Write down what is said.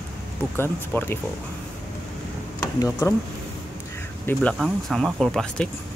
Bukan Sportivo. Handle chrome di belakang sama full plastik.